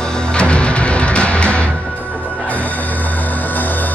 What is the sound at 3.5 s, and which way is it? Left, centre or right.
Music, left.